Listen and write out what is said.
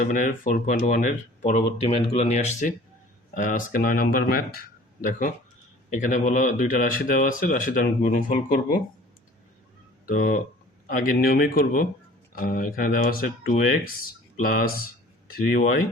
সেভেনের 4.1-এর পরবর্তী ম্যাথগুলো নিয়ে আসছি। আজকে 9 নম্বর ম্যাথ। দেখো, এখানে বলো দুইটা রাশি দেওয়া আছে, রাশি আমি গুণফল করব। তো আগের নিয়মেই করব। এখানে দেওয়া আছে 2x plus 3y।